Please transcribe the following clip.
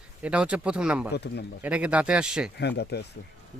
এটা হচ্ছে প্রথম নাম্বার। প্রথম নাম্বার। এটা কি দাঁতে আসছে? হ্যাঁ, দাঁতে আছে।